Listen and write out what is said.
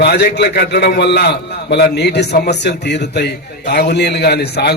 ప్రాజెక్టులు కట్టడం వల్ల మళ్ళా నీటి సమస్యలు తీరుతాయి, తాగునీళ్ళు కానీ సాగు.